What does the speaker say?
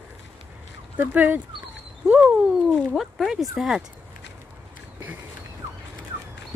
The bird. Woo! What bird is that?